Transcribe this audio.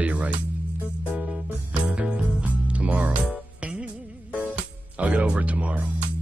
You're right. Tomorrow. I'll get over it tomorrow.